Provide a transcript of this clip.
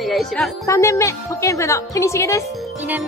願いします。 3年目保健部の国重です。 2年